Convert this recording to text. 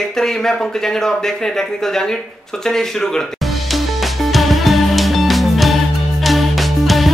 देखते रहिए। मैं पंकज जांगिड़, आप देख रहे हैं टेक्निकल जांगिड़। सो चलिए शुरू करते हैं।